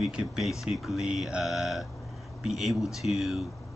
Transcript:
We could basically be able to